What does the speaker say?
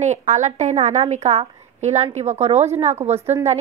Alert అయిన అనామిక ఇలాంటి ఒక రోజు నాకు వస్తుందని.